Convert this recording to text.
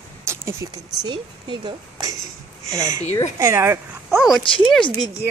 If you can see, here you go. And our beer. And our, oh, cheers, big.